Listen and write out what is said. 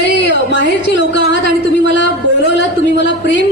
माहेरचे लोक आहात आणि तुम्ही मला बोलवलं, तुम्ही मला प्रेम.